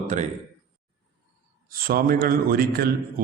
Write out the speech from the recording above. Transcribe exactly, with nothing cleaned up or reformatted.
അത്രേ. സ്വാമികൾ ഒരിക്കൽ.